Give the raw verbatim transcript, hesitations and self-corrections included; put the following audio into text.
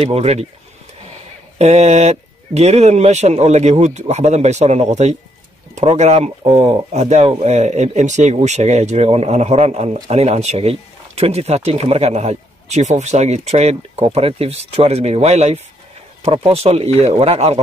Already geeridan meeshan oo Lake Yahuud wax badan bay soo noqotay. Program oo haddaa M C A ga uu sheegay ayaa jiray oon aan horaan aan anina aan sheegay twenty thirteenka markaan ahay chief officergii trade, cooperatives, tourism and wildlife, proposal iyo waraaq aan.